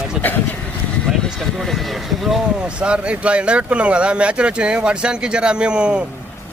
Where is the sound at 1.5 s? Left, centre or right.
Centre.